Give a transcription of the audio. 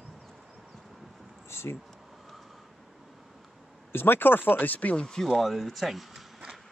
See, is my car spilling fuel out of the tank?